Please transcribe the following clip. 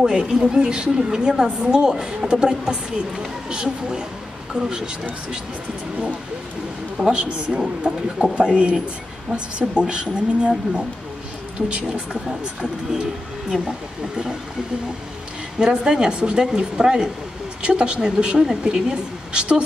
Или вы решили мне назло отобрать последнее, живое, крошечное в сущности тепло? В вашу силу так легко поверить, вас все больше, на меня одно. Тучи раскрываются, как двери, небо набирает глубину. Мироздание осуждать не вправе, с чутошной душой наперевес. Что